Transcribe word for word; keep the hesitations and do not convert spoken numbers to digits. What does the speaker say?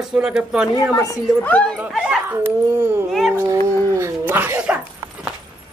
सोना के पानी, हमर सिल्वर के लोढ़ा। ओ।